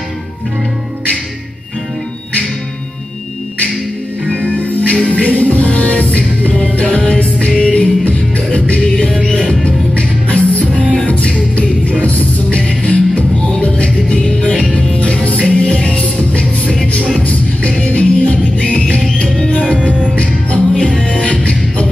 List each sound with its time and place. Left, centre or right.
4.3 s music: left
8.8 s music: centre
10.2 s music: left
12.5 s music: left